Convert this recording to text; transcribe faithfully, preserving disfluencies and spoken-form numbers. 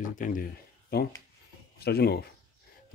Entenderem. Então, vou mostrar de novo.